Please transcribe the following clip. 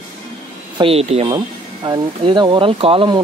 580 mm. And இதுதான் overall காலமோட.